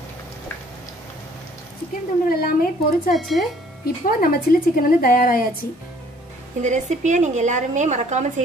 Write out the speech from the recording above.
Chicken துண்டுகள் எல்லாமே பொரிச்சாச்சு. இப்போ நம்ம சில்லி சிக்கன் வந்து தயாராயாச்சு. இந்த ரெசிபியை நீங்கள் எல்லாருமே மறக்காமல்.